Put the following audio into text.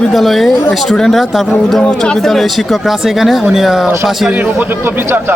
বিদ্যালয়ে স্টুডেন্টরা, তারপর উদম উচ্চ বিদ্যালয়ের শিক্ষকরা আছে এখানে। উনি ফাঁসির উপযুক্ত বিচার।